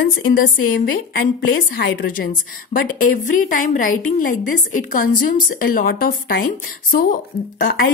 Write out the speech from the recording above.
In the same way and place hydrogens. But every time writing like this, it consumes a lot of time. So I'll